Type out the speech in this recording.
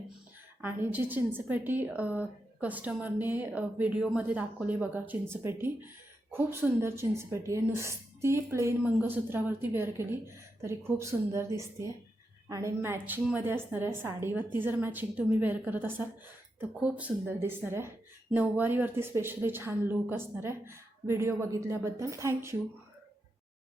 आणि जी चिंचपेटी कस्टमरने व्हिडिओमध्ये दाखवली बघा, चिंचपेटी खूप सुंदर चिंचपेटी आहे. नुसती प्लेन मंगळसूत्रावरती वेअर केली तरी खूप सुंदर दिसते आणि मॅचिंगमध्ये असणार आहे. साडीवरती जर मॅचिंग तुम्ही वेअर करत असाल तर खूप सुंदर दिसणार आहे. नऊवारीवरती स्पेशली छान लूक असणार आहे. Video बघितल्याबद्दल thank you.